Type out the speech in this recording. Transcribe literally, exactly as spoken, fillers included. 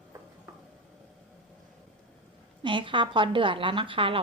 นี่ค่ะพอเดือดแล้วนะคะเรา